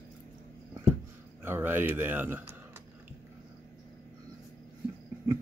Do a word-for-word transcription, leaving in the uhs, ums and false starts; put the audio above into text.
Alrighty then.